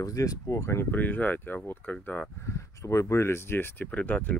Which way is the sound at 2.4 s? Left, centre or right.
Left.